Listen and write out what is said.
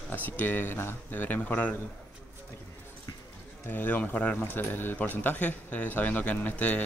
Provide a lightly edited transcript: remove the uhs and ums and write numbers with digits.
Así que nada, deberé mejorar debo mejorar más el porcentaje, sabiendo que en este